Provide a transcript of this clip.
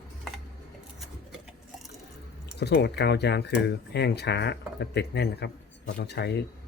ขอโทษกาวยางคือแห้งช้าและติดแน่นนะครับ เราต้องใช้